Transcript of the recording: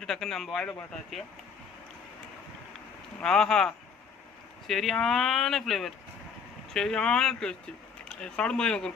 டக்குன்னு நம்ம வாயில் பார்த்தாச்சு. ஆஹா, சரியான ஃப்ளேவர், சரியான டேஸ்ட்டு. சாப்பிடும்போது எனக்கு ஒரு